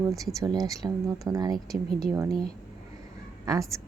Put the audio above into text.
বলছি, চলে আসলাম নতুন আরেকটি ভিডিও নিয়ে। আজ।